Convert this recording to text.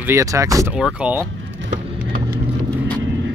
Via text or call.